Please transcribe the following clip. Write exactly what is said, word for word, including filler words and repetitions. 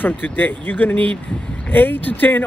From today, you're gonna need eight to ten.